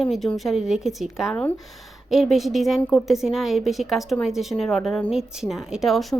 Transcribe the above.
আমি জুম শাড়ি রেখেছি, কারণ এর বেশি ডিজাইন করতেছি না, এর বেশি কাস্টমাইজেশনের অর্ডারও নিচ্ছি না, এটা অসম্ভব।